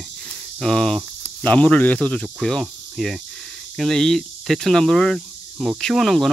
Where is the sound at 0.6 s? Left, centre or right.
Centre.